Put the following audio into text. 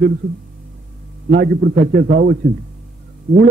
తెలుసు. నాకిప్పుడు చచ్చే చావు వచ్చింది. ఊళ్ళో.